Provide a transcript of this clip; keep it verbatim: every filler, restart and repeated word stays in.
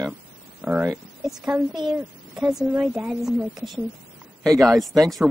Yeah. All right. It's comfy because my dad is my cushion. Hey guys, thanks for